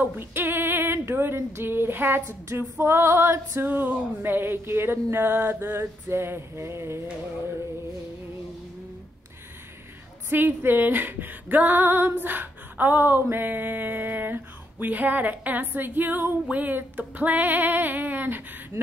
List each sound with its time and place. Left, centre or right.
0.0 s a sound: right
1.5 s speech: right
10.3 s speech: right